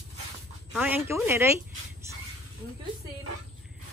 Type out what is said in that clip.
Thôi ăn chuối này đi. Chuối xiêm.